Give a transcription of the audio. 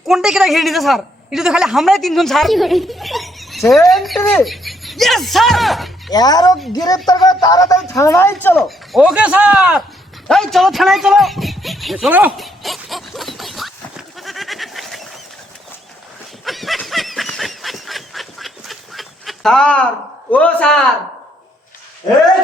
কোনটা কেটা ঘিরে নিতে স্যার? এটা তো খালি আমরাই তিনজন sir. Sentry. Yes sir. এরও গ্রেপ্তার করে তাড়াতাড়ি থানায় চলো। Okay sir. এই চলো, থানায় চলো। চলো। স্যার, ও স্যার। এই।